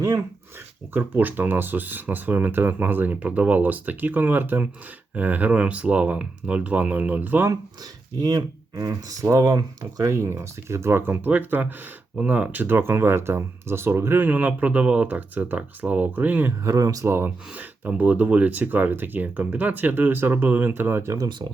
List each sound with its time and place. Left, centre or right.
0.9 s speech: right
8.2 s speech: right
8.7 s speech: right
10.2 s speech: right
11.1 s speech: right
14.3 s speech: right
16.5 s speech: right
17.1 s speech: right
17.5 s speech: right
21.2 s speech: right